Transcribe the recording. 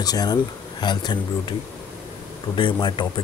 Channel Health and Beauty. Today my topic